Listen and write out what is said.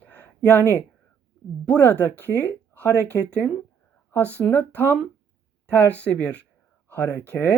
Yani buradaki hareketin aslında tam tersi bir hareket.